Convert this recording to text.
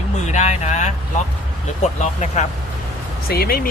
นิ้วมือได้นะ ล็อกหรือปลดล็อกนะครับ สีไม่มี